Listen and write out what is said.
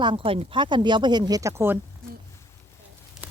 หลังข่อยนี่พากันเดียวไปเห็นเห็ดจากคน